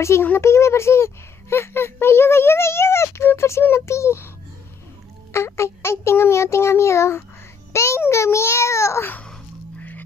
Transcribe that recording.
Persigue, una piggy me persigue. Me ayuda, ayuda, ayuda. Que me persigue una piggy. Ay, ay, tengo miedo, tengo miedo. Tengo miedo.